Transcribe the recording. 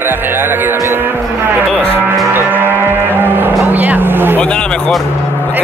General aquí de amigo. ¿De todos? Todos. Oh yeah. Onda la mejor.